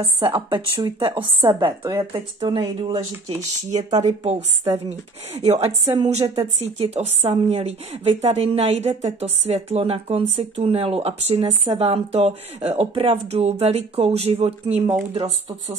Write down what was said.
Se a pečujte o sebe, to je teď to nejdůležitější, je tady poustevník. Jo, ať se můžete cítit osamělý, vy tady najdete to světlo na konci tunelu a přinese vám to opravdu velikou životní moudrost, to, co